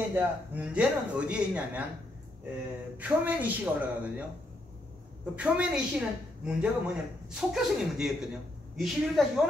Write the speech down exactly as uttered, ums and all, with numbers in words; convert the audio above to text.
이제 문제는 어디에 있냐면 에, 표면 이씨가 올라가거든요. 그 표면 이씨는 문제가 뭐냐면 속효성이 문제였거든요. 이십일 다시 오.